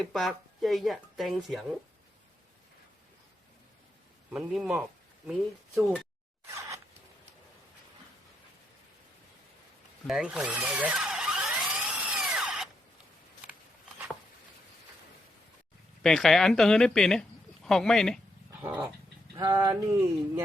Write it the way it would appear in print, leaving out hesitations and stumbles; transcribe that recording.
ปาก ใจ๊เยียะแต่งเสียง มันมีหมอบ มีสูตร แป๋งของบ่ได้ แป๋งขายอันเต้าหื้อได้เป๋นเนี่ย หอกไม้เนี่ย หอก ถ้านี่ใหญ